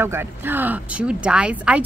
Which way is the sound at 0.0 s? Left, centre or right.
Centre.